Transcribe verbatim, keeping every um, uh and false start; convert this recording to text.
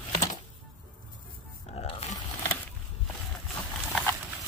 Um,